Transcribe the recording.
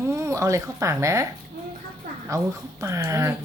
เอาอะไรเข้าปากนะ เอาเข้าปาก